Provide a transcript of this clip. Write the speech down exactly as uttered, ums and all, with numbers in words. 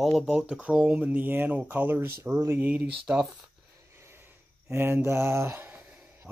All about the chrome and the anno colors, early eighties stuff. And uh,